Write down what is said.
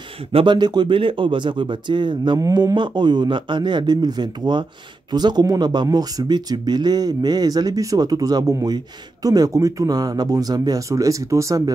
Na bandeko ebele oyo baza koyeba te, na moment oyo na année ya 2023 toza komona bamort subite ebele, mais ezali biso bato toza na bomoi, tomeka komituna na bonzambe ya solo, eske tosambela?